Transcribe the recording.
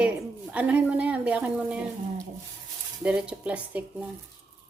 Anuhin mo na yan, biyakin mo na yan. Diretso plastic na.